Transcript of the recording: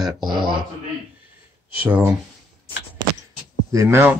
At all. So they mount.